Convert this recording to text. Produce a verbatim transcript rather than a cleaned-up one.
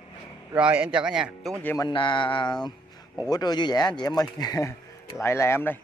Rồi em chào cả nhà, chú anh chị mình à, một buổi trưa vui vẻ anh chị em ơi. Lại là em đây.